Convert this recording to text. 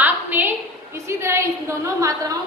आपने इसी तरह इन दोनों मात्राओं।